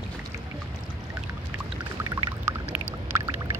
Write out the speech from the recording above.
(no speech)